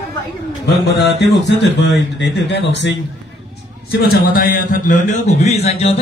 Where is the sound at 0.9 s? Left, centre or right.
Left.